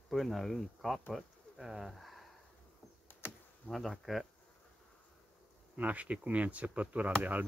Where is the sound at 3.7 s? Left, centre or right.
Centre.